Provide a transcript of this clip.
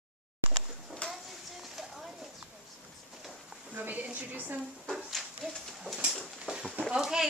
Let's introduce the audience first. You want me to introduce them first? Yes. Okay.